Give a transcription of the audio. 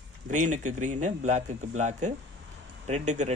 க்ரீனுக்கு green, பிளாக்குக்கு block, ரெட்டுக்கு.